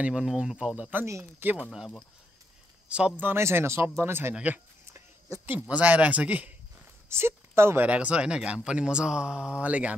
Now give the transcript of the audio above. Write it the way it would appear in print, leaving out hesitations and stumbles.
पानीमा नुहाउनु पाउँदा त नि के भन्नु अब, शब्द नै छैन, शब्द नै छैन क्या। यति मजा आइरहेको छ कि शीतल भइरहेको छ होइन, घाम पनि मजाले घाम।